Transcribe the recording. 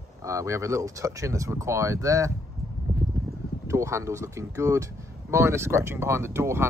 We have a little touching that's required there. Door handle's looking good. Minor scratching behind the door handle.